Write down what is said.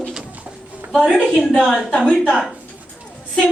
வருடுகின்றாள் தமிழ்தாய்.